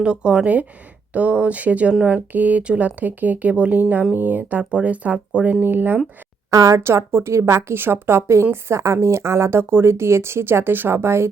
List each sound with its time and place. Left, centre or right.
0.0 s speech: centre
5.5 s speech: right
6.7 s a woman's voice: right
8.6 s a woman's voice: right